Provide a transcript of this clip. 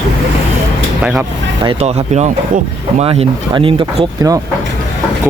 ไปครับ ไปต่อครับพี่น้อง โอ้มาเห็นปลานินกับกบพี่น้อง กบ